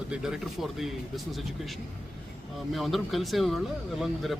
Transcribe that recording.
The director for the distance education. మేమందరం కలిసే వాళ్ళ along with.